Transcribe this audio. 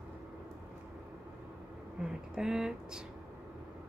Like that.